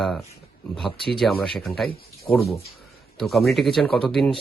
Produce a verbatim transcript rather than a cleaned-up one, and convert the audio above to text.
ভাবছি যে আমরা সেখানটায় করব। তো কমিউনিটি কিচেন কতদিন?